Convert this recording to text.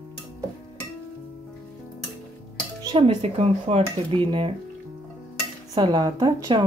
Și amestecăm foarte bine salata. Ce